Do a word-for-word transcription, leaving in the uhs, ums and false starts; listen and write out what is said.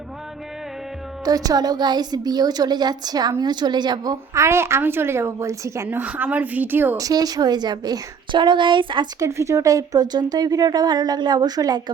তো চলো গাইস, বিয়েও চলে যাচ্ছে, আমিও চলে যাব। আরে আমি চলে যাব বলছি কেন, আমার ভিডিও শেষ হয়ে যাবে। চলো গাইস, আজকের ভিডিওটা এই পর্যন্ত। এই ভিডিওটা ভালো লাগলে অবশ্যই লাইক।